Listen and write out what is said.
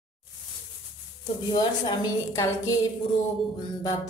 তো ভিউয়ার্স, আমি কালকে পুরো।